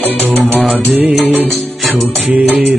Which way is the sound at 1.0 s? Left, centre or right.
Centre.